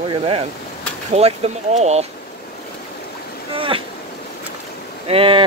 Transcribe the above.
Look at that. Collect them all.